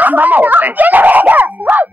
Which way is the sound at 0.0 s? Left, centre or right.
Right.